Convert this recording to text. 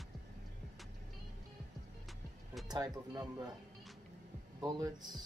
The type of number, bullets.